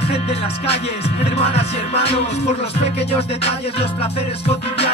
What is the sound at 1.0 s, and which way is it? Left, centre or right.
Music, centre.